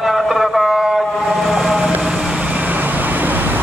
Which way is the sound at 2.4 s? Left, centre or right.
Right.